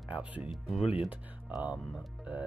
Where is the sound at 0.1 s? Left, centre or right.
Right.